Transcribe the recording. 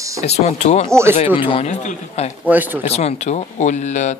S 1 2. و S غير من هون هاي. و S 2. S 1 2 وال.